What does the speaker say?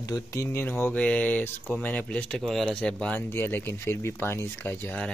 2-3 दिन हो गए इसको मैंने प्लास्टिक वगैरह से बांध दिया, लेकिन फिर भी पानी इसका जा रहा है।